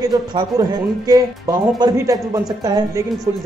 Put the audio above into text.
के जो ठाकुर हैं उनके बाहों पर भी टैटू बन सकता है, लेकिन फुल।